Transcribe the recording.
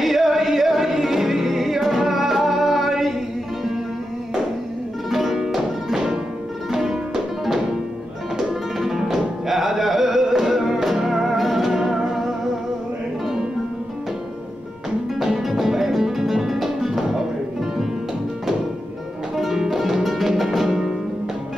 Ay, ay, ay. Ya, ya.